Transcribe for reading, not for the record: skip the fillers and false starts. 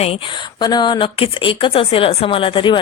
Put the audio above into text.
नाही, पण नक्कीच एकच असेल असं मला तरी.